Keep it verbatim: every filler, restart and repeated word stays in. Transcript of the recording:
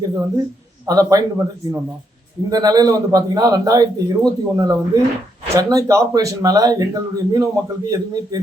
வந்து அதை பயன்படுத்தின்னு வந்தோம். இந்த நிலையில் வந்து பார்த்தீங்கன்னா ரெண்டாயிரத்தி இருபத்தி ஒன்றில் வந்து சென்னை கார்ப்பரேஷன் மேலே எங்களுடைய மீனவ மக்களுக்கு எதுவுமே.